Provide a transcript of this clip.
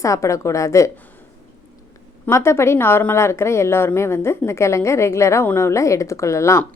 சாப்பிடக்கூடாது. மற்றபடி நார்மலாக இருக்கிற எல்லோருமே வந்து இந்த கிழங்கை ரெகுலராக உணவில் எடுத்துக்கொள்ளலாம்.